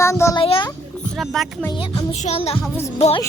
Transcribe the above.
Dolayı kusura bakmayın ama şu anda havuz boş.